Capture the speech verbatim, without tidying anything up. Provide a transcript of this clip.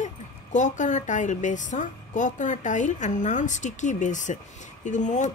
Coconut oil base தான். Coconut oil and non sticky base. இது மோ.